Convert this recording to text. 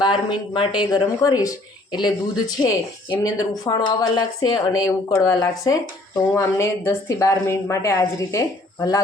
12 minute માટે ગરમ કરીશ એટલે દૂધ છે એમની અંદર ઉફાણો આવવા લાગશે અને એ ઉકળવા લાગશે. તો હું આમને 10થી 12 મિનિટ માટે આ જ રીતે હલાવ.